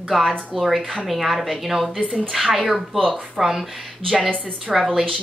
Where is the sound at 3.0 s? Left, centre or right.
Centre.